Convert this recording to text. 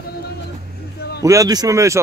Buraya düşmemeye çalış.